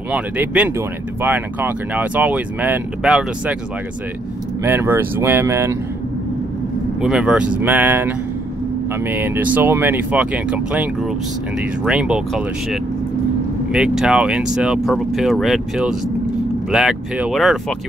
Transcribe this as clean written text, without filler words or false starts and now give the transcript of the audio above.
Wanted. They've been doing it, divide and conquer. Now it's always men, the battle of the sexes, like I say, men versus women, women versus men. I mean, there's so many fucking complaint groups in these rainbow color shit. MGTOW, incel, purple pill, red pills, black pill, whatever the fuck you